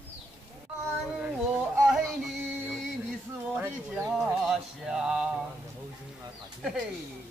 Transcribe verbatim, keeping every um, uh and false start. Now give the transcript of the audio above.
我爱你，你是我的家乡。嘿嘿。